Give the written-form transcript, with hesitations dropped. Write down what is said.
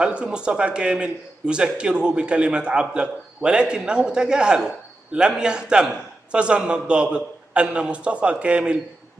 خلف مصطفى كامل يذكره بكلمة عبدك، ولكنه تجاهله، لم يهتم. فظن الضابط أن مصطفى كامل.